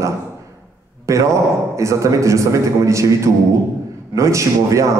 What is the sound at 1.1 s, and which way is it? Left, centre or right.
A man's voice, right.